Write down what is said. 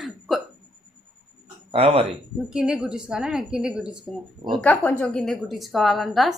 మరి నువ్వు కింది కుట్టించుకోనా, నేను కింది కుట్టించుకున్నా. ఇంకా కొంచెం కింది కుట్టించుకోవాలంట.